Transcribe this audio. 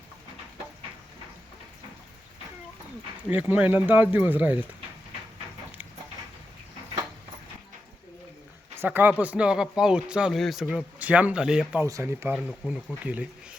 एक महिना 10 दिवस राहिलेत. सकाळपासून बघा पाऊस चालू आहे, सगळं जाम झाले या पावसाने, फार नको नको केले.